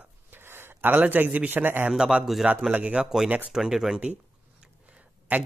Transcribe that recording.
अगला जो एग्जीबिशन है अहमदाबाद गुजरात में लगेगा, कोइनेक्स 2020।